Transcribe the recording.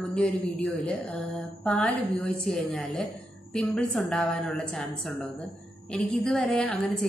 മുന്നേ ഒരു വീഡിയോയിൽ പാൽ ഉപയോഗിച്ച് കഴിഞ്ഞാൽ പിമ്പിൾസ് ഉണ്ടാവാനുള്ള ചാൻസ് ഉണ്ടോന്ന്. എനിക്കിതുവരെ അങ്ങനെ.